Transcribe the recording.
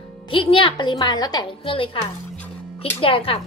พริกเนี่ยปริมาณแล้วแต่เพื่อนเลยค่ะ พริกแดงค่ะ